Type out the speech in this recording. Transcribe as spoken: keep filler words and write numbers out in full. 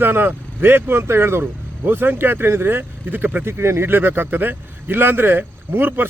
ಸಂವಿಧಾನ ಬೇಕು ಅಂತ ಹೇಳಿದವರು ಬಹುಸಂಖ್ಯಾತರು ಏನಿದ್ರೆ ಇದಕ್ಕೆ ಪ್ರತಿಕ್ರಿಯೆ ನೀಡಲೇಬೇಕಾಗ್ತದೆ. ಇಲ್ಲಾಂದರೆ ಮೂರು ಪರ್ಸೆಂಟ್.